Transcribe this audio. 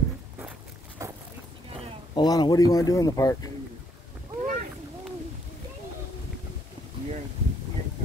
Alana, what do you want to do in the park?